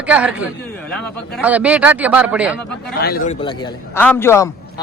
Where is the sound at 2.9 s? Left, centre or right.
Left.